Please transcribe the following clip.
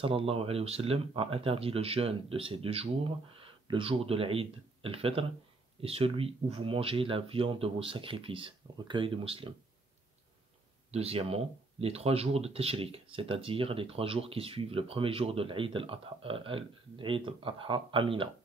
Sallallahu alayhi wa sallam a interdit le jeûne de ces 2 jours, le jour de l'Eid al-Fitr et celui où vous mangez la viande de vos sacrifices. Recueil de Muslim. Deuxièmement, les 3 jours de Tashrik, c'est-à-dire les 3 jours qui suivent le premier jour de l'Eid al-Adha à Mina.